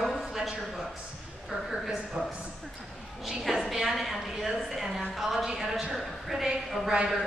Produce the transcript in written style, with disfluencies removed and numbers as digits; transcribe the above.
Fletcher Books for Kirkus Books. She has been and is an anthology editor, a critic, a writer,